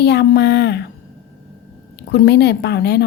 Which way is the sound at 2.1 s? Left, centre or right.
Left.